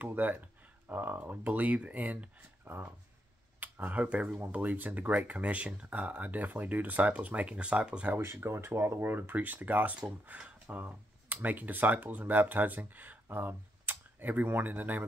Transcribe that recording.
That believe in, I hope everyone believes in the Great Commission. I definitely do. Disciples making disciples, how we should go into all the world and preach the gospel, making disciples and baptizing everyone in the name of